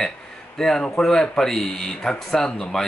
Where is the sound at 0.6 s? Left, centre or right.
Centre.